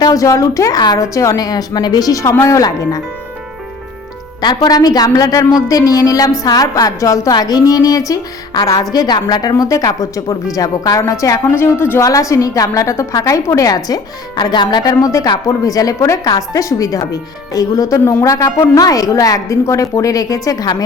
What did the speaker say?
জল উঠে আর হচ্ছে অনেক মানে বেশি সময়ও লাগে না। তারপর আমি গামলাটার মধ্যে নিয়ে নিলাম সার্ফ, আর জল তো আগেই নিয়ে নিয়েছি। আর আজকে গামলাটার মধ্যে কাপড় চোপড় ভিজাবো, কারণ হচ্ছে এখনও যেহেতু জল আসেনি, গামলাটা তো ফাঁকাই পড়ে আছে, আর গামলাটার মধ্যে কাপড় ভেজালে পরে কাচতে সুবিধা হবে। এগুলো তো নোংরা কাপড় নয়, এগুলো একদিন করে পরে রেখেছে, ঘামে।